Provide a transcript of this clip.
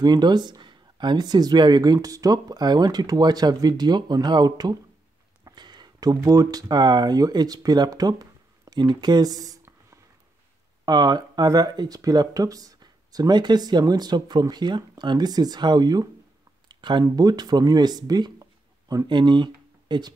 Windows, and this is where we're going to stop. I want you to watch a video on how to boot your HP laptop in case other HP laptops. So in my case here, I'm going to stop from here, and this is how you can boot from USB on any HP.